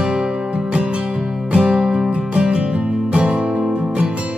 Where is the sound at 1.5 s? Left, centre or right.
Right.